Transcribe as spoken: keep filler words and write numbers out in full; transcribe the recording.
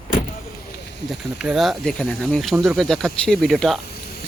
দেখেন আপনারা, দেখে নেন, আমি সুন্দর করে দেখাচ্ছি ভিডিওটা।